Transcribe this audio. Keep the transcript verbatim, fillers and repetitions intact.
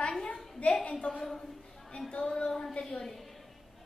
España D. En todos los, en todos los anteriores.